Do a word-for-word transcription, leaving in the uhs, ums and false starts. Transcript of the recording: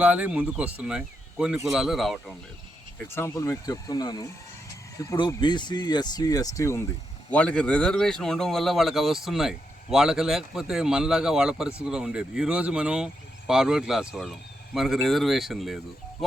కులాలే ముందుకు వస్తున్నాయి, కొన్ని కులాలు రావటం లేదు. ఎగ్జాంపుల్ మీకు చెప్తున్నాను. ఇప్పుడు BC, SC, ST ఉంది. వాళ్ళకి రిజర్వేషన్ ఉండడం వల్ల వాళ్ళకి అవి వస్తున్నాయి. వాళ్ళకి లేకపోతే మనలాగా వాళ్ళ పరిస్థితి కూడా ఉండేది. ఈరోజు మనం ఫార్వర్డ్ క్లాస్ వాళ్ళం, మనకు రిజర్వేషన్ లేదు.